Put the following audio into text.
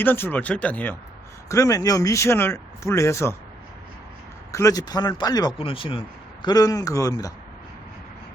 2단 출발 절대 안 해요. 그러면 이 미션을 분리해서 클러치 판을 빨리 바꾸는 그런 그겁니다.